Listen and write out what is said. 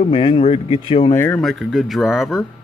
Man, ready to get you on air, make a good driver.